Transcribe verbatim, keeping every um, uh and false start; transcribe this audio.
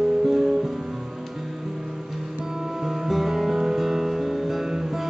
(no speech)